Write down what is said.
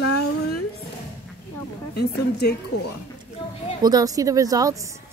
Flowers and some decor. We're going to see the results.